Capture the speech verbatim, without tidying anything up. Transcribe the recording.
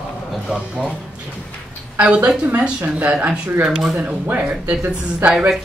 Նկատմամբ։ I would like to mention that I'm sure you are more than aware that this is a direct